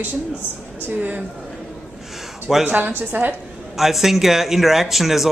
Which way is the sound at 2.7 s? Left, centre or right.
Right.